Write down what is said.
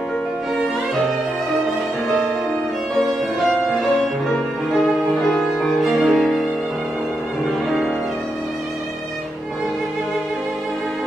(no speech)